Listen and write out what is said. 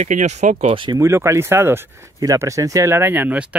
Pequeños focos y muy localizados y la presencia de la araña no está.